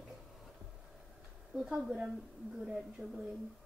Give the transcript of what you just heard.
Look how good I'm good at dribbling.